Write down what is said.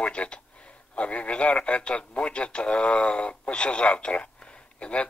Будет. А вебинар этот будет послезавтра. И на